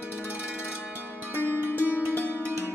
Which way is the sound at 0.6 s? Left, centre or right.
Left.